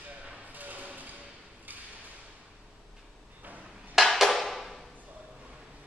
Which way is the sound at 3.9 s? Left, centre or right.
Centre.